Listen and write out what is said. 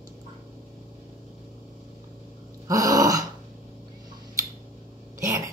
Oh, damn it.